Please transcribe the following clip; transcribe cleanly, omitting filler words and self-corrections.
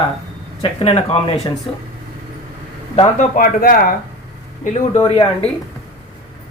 చక్కనైన కాంబినేషన్స్. దాంతోపాటుగా నిలువు డోరియా అండి.